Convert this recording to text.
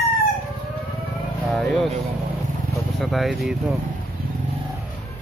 Ayos. Tapos na tayo dito.